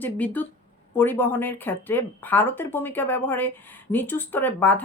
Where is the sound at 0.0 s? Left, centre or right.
Centre.